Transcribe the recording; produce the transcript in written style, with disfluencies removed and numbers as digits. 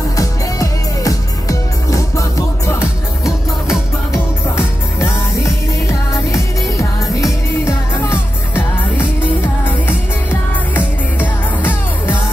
Hey. Huppa, huppa, huppa, huppa, huppa. La di di la di di la di di da. La di di la di di la di di da.